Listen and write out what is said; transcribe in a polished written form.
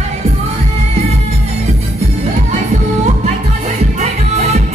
ตัวเอง ไอ้สู้ไอ้ทนไอ้นอน